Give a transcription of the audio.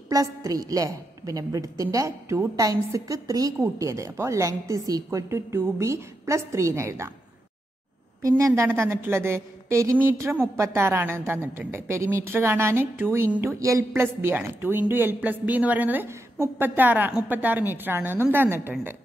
Plus 3 അല്ലേ? പിന്നെ വിഡ്ത്തിന്റെ 2 ടൈംസ്ക്ക് 3 കൂട്ടിയത്. അപ്പോൾ length is equal to 2b plus 3 എന്ന് എഴുതാം. പിന്നെ എന്താണ് തന്നിട്ടുള്ളത്? പെരിമീറ്റർ 36 ആണ് തന്നിട്ടുണ്ട്. പെരിമീറ്റർ കാണാൻ 2 into L plus B ആണ്. 2 into L plus B എന്ന് പറയുന്നത് 36 മീറ്റർ ആണ് എന്നും തന്നിട്ടുണ്ട്.